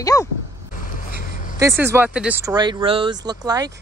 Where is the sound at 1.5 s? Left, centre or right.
Centre.